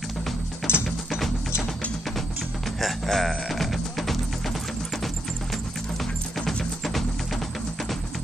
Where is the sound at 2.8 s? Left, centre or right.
Centre.